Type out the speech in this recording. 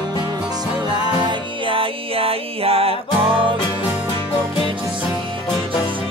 Alive, all you people, can't you see, can't you see?